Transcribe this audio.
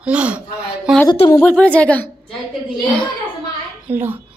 আল্লাহ, আমার হাতে মোবাইল পড়ে জায়গা। যাইতে দিলে। আল্লাহ।